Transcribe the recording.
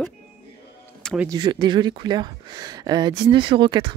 Avec des jolies couleurs. 19,99 €.